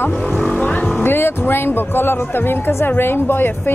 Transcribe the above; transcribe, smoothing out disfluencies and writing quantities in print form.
גלידת rainbow, כל הרטבים כזה, rainbow יפים.